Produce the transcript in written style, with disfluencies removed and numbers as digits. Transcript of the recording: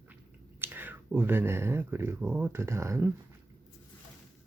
우변에 그리고 드단.